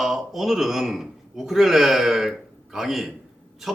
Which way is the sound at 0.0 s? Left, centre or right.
Centre.